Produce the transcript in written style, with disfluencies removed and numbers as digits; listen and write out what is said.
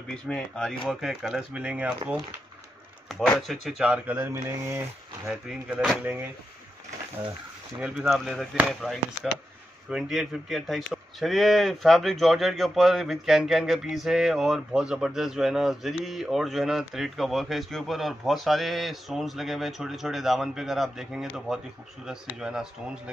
बीच में आरी वर्क है, कलर्स मिलेंगे आपको, बहुत अच्छे अच्छे 4 कलर मिलेंगे, बेहतरीन कलर मिलेंगे। सिंगल पीस आप ले सकते हैं। प्राइस इसका 2850, 2800। चलिए फैब्रिक जॉर्जेट के ऊपर with can can का पीस है और बहुत ज़बरदस्त जो है ना जरी और जो है ना थ्रेड का वर्क है इसके ऊपर और बहुत सारे स्टोन्स लगे हुए हैं छोटे छोटे दामन पे। अगर आप देखेंगे तो बहुत ही खूबसूरत से जो है ना स्टोन्स लगे।